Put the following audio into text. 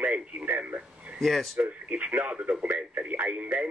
Them. Yes. Because it's not a documentary. I invented.